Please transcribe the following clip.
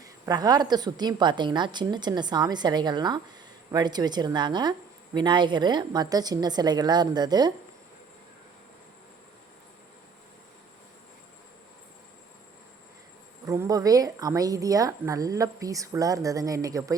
பிரகாரத்தை சுற்றியும் பார்த்தீங்கன்னா சின்ன சின்ன சாமி சிலைகள்லாம் வடித்து வச்சுருந்தாங்க. விநாயகர் மற்ற சின்ன சிலைகளாக இருந்தது. ரொம்பவே அமைதியாக நல்ல பீஸ்ஃபுல்லாக இருந்ததுங்க இன்றைக்கி போய்.